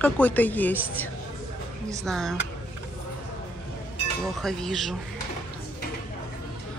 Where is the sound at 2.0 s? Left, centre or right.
Centre.